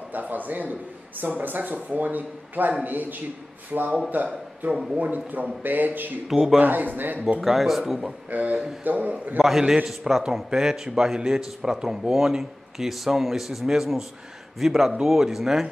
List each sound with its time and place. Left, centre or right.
0.1 s a man's voice: right
6.2 s speech: centre
6.6 s speech: right
7.3 s speech: centre
8.3 s speech: right
9.4 s speech: centre